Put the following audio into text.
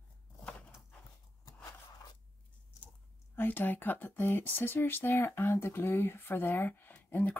I die cut the scissors there and the glue for there in the